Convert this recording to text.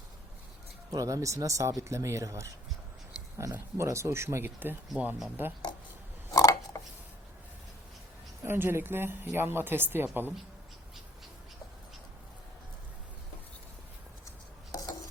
Burada misina sabitleme yeri var. Hani burası hoşuma gitti bu anlamda. Öncelikle yanma testi yapalım.